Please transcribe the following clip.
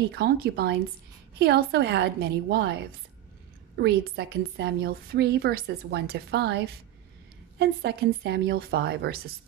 Concubines, he also had many wives. Read 2 Samuel 3 verses 1 to 5 and 2 Samuel 5 verses